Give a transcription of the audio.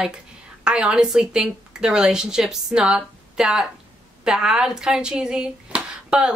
Like, I honestly think the relationship's not that bad. It's kind of cheesy, but